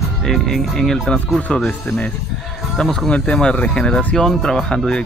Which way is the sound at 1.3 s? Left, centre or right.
Centre.